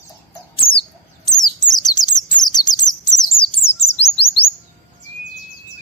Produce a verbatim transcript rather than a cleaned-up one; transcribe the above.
(no speech)